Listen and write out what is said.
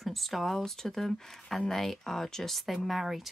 Styles to them, and they are just, they marry.